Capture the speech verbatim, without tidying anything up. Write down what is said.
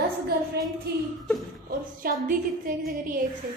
दस गर्लफ्रेंड थी और शादी कितने से करी? एक से।